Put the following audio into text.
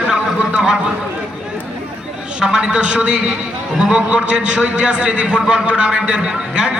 উদ্বুদ্ধ হন। সম্মানিত সুধী, উপভোগ করছেন শহীদ জিয়া স্মৃতি ফুটবল টুর্নামেন্টের গ্র্যান্ড।